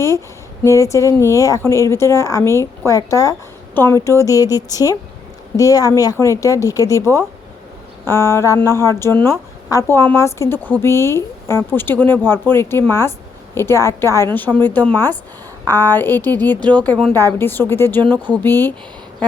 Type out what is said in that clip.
নেড়ে চেড়ে নিয়ে এখন এর ভিতরে আমি কয়েকটা টমেটো দিয়ে দিচ্ছি। দিয়ে আমি এখন এটা ঢেকে দিব রান্না হওয়ার জন্য। আর পোয়া মাছ কিন্তু খুবই পুষ্টিগুণে ভরপুর একটি মাছ। এটা একটা আয়রন সমৃদ্ধ মাছ। আর এটি হৃদরোগ এবং ডায়াবেটিস রোগীদের জন্য খুবই